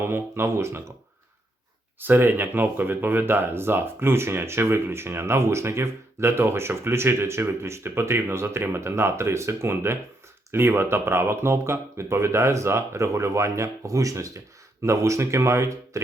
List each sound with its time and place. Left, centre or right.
0.0 s speech: right
2.0 s speech: right